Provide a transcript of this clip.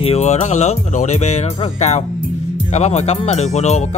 Hiệu rất là lớn, độ dB nó rất là cao. Các bác mà cắm đường phono.